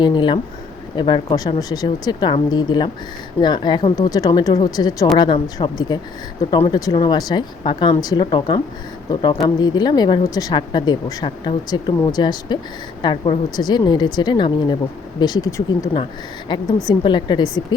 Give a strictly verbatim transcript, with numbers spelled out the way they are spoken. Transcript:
নিলাম। এবার কষানো শেষে হচ্ছে একটু আম দিয়ে দিলাম। এখন তো হচ্ছে টমেটোর হচ্ছে যে চড়া দাম সব দিকে, তো টমেটো ছিল না বাসায়, পাকা আম ছিল, টক আম, তো টক আম দিয়ে দিলাম। এবার হচ্ছে শাকটা দেবো, শাকটা হচ্ছে একটু মজে আসবে, তারপর হচ্ছে যে নেড়ে চেড়ে নামিয়ে নেব। বেশি কিছু কিন্তু না, একদম সিম্পল একটা রেসিপি।